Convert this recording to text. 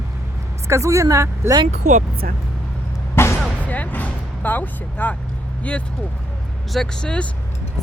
Wskazuje na lęk chłopca. Bał się, tak, jest huk, że krzyż.